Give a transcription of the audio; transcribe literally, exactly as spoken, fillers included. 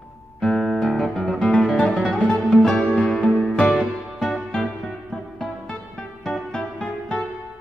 (no speech)